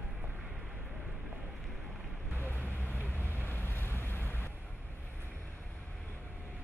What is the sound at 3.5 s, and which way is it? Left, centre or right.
Waves, left.